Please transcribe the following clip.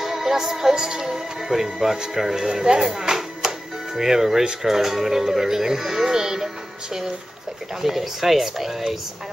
You're not supposed to. Putting box cars on everything. Better not. We have a race car in the middle of everything. You need to put your Taking a dominoes this way. kayak ride. I